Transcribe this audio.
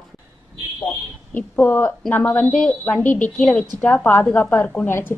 இப்போது நம்ம வந்து வண்டி டிக்கியில் வச்சுட்டா பாதுகாப்பாக இருக்கும்னு நினச்சிட்டு.